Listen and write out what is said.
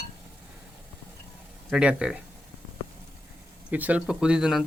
Ready ಆಗ್ತಾಯಿದೆ. ಇದು ಸ್ವಲ್ಪ ಕುದಿದ ನಂತರ.